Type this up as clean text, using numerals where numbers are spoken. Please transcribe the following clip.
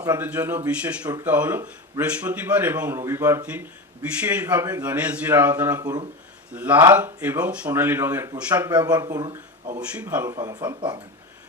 আপনাদের জন্য বিশেষ টোটকা হলো বৃহস্পতিবার এবং রবিবার দিন বিশেষভাবে গণেশজির আরাধনা করুন, লাল এবং সোনালী রঙের পোশাক ব্যবহার করুন, অবশ্যই ভালো ফলাফল পাবেন।